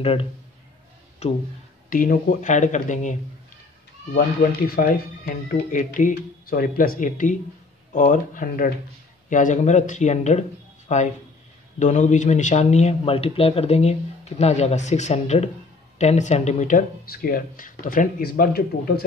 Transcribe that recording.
100, 2, तीनों को ऐड कर देंगे, 125 into 80 sorry plus 80 और 100, ये आ जाएगा मेरा 305। दोनों के बीच में निशान नहीं है, मल्टीप्लाई कर देंगे, कितना आ जाएगा 610 सेंटीमीटर स्क्वायर। तो फ्रेंड इस बार जो टोटल।